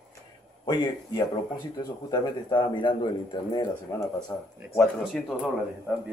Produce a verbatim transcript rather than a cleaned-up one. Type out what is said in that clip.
Oye, y a propósito de eso, justamente estaba mirando en internet la semana pasada. cuatrocientos dólares estaban pidiendo.